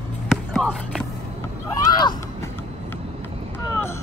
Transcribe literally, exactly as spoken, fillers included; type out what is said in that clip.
Oh. Oh.